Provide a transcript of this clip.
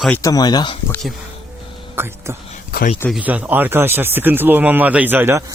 Kayıtta mı hala? Bakayım. Kayıtta. Kayıtta, güzel. Arkadaşlar, sıkıntılı ormanlardayız hala.